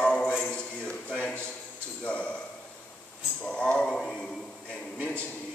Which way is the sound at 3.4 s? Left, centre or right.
Centre.